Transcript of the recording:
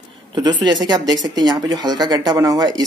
तो दोस्तों जैसे कि आप देख सकते हैं यहाँ पे जो हल्का गड्ढा बना हुआ है।